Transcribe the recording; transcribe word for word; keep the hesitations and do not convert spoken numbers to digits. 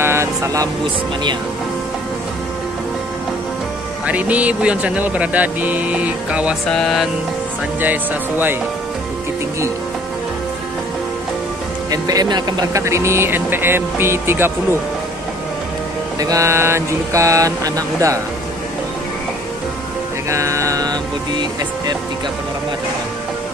Salam Bus Mania. Hari ini Buyuang Channel berada di kawasan Sanjai Sasuai, Bukit Tinggi. N P M yang akan berangkat hari ini N P M P tiga puluh dengan julukan Anak Muda dengan bodi S R tiga Panorama, teman-teman.